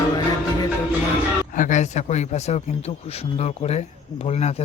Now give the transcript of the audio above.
বাইরের দিকে তো তোমার। আর গাইস দেখো, এই পাশেও কিন্তু খুব সুন্দর করে ভোলেনাথের।